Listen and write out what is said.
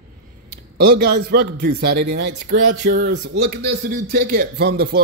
Hello guys, welcome to Saturday Night Scratchers. Look at this new ticket from the Florida.